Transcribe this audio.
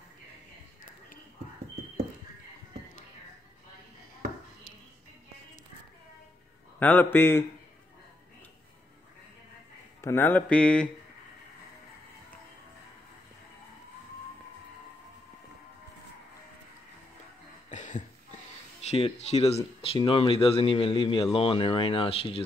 Penelope. Penelope. She normally doesn't even leave me alone, and right now she just